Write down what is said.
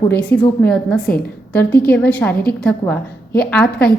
पुरेशी झोप मिळत नसेल तर ती केवळ शारीरिक थकवा हे आत काही.